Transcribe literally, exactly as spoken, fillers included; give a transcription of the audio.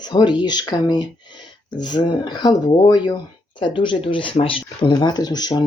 З горішками, з халвою. Це дуже-дуже смачно. Поливати згущеним.